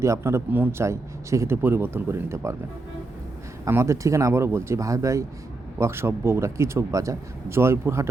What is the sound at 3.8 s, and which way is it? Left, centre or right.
Speech, right.